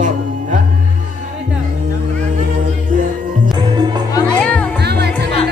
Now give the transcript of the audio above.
Ya. Ayo.